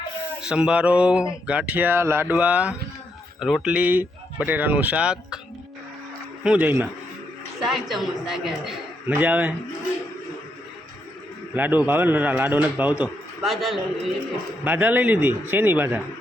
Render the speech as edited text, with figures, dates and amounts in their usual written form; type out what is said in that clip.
સંભારો, ગાંઠિયા, લાડવા, રોટલી, બટેટાનું શાક. શું જઈમાં? શાક જમું શાક. મજા આવે? લાડવો ભાવે ને? લાડો નથી ભાવતો? બાધા લઈ લીધી. બાધા લઈ લીધી? શેની બાધા?